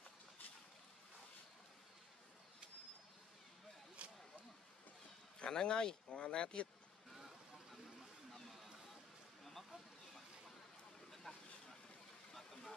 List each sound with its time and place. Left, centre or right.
4.0 s a sound: right
5.4 s speech: left
8.3 s music: centre
9.4 s a sound: centre
11.3 s vehicle: left
12.3 s vehicle: centre